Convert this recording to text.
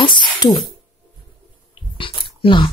S2. Now.